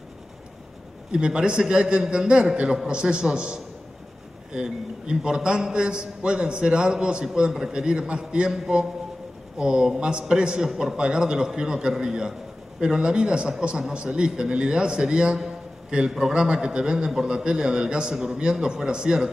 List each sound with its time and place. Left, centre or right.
1.1 s a man's voice: centre